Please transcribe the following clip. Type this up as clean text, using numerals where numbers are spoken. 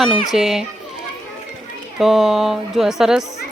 છે. તો જો સરસ.